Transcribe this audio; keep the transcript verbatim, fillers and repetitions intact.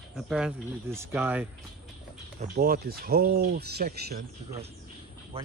Apparently this guy bought this whole section because when